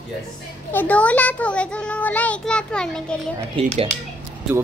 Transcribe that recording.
Yes. ये 2 लात हो गए, तुमने बोला एक लात मारने के लिए। हाँ ठीक है। तू।